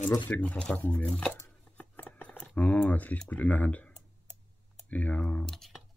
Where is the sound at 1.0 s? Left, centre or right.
Centre.